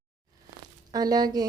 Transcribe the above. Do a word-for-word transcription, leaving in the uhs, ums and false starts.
అలాగే.